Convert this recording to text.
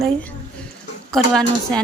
કરવાનું છે.